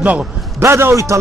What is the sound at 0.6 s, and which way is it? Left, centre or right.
Speech, right.